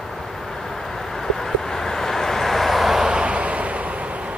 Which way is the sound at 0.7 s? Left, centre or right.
Centre.